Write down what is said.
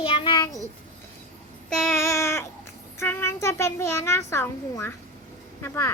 ญานาคอีก แต่ ครั้งนั้นจะเป็นพญานาคสองหัว นะป่ะ